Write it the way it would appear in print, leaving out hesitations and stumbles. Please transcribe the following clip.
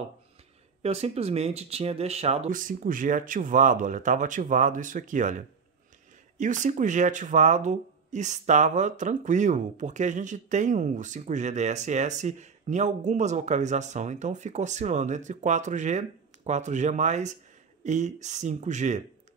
Eu simplesmente tinha deixado o 5G ativado, olha, estava ativado isso aqui, olha. E o 5G ativado estava tranquilo, porque a gente tem um 5G DSS em algumas localizações, então fica oscilando entre 4G, 4G+ e 5G.